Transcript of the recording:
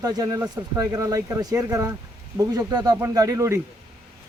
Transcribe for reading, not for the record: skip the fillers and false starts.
चॅनलला सबस्क्राईब करा, लाईक करा, शेअर करा. बघू शकतो आता आपण गाडी लोडिंग.